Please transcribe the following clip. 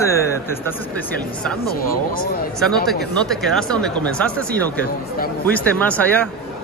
Te estás especializando, vos. O sea, no te quedaste donde comenzaste, sino que fuiste más allá.